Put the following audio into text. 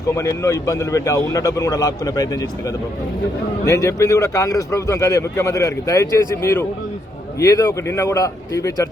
ఎన్నో ఇబ్బందులు పెట్టి ఆ ఉన్న డబ్బును కూడా లాక్కునే ప్రయత్నం చేసింది కదా ప్రభుత్వం. నేను చెప్పింది కూడా కాంగ్రెస్ ప్రభుత్వం కదే. ముఖ్యమంత్రి గారికి దయచేసి మీరు ఏదో ఒక నిన్న కూడా టీవీ చర్చ.